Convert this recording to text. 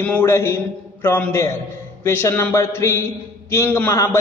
Removed him from there. Question number 3. King Mahabali.